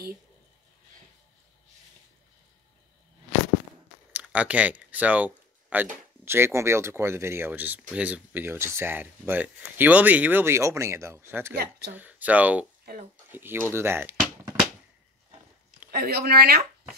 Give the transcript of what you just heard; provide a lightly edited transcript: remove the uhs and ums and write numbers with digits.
Okay, so Jake won't be able to record the video, which is his video, which is sad. But he will be opening it though, so that's good. Yeah, so hello. He will do that. Are we opening it right now?